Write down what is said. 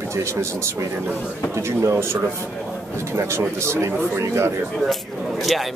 Reputation is in Sweden, and did you know sort of his connection with the city before you got here? Yeah, I